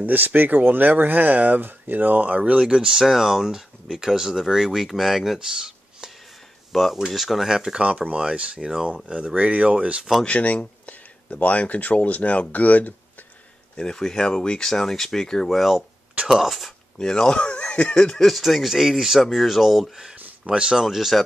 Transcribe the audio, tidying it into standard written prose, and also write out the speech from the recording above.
This speaker will never have, you know, a really good sound because of the very weak magnets, but we're just going to have to compromise, you know. The radio is functioning. The volume control is now good. And if we have a weak sounding speaker, well, tough, you know. This thing's 80 some years old. My son will just have